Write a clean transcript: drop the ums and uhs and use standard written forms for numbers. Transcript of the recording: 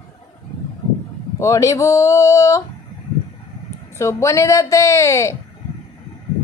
ପଢ଼ିବୁ? ଶୁଭୁନି ତତେ।